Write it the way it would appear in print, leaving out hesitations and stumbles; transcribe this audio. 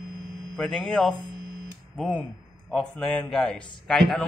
Pwedeng i-off. Boom. Off na yan, guys. Kahit anong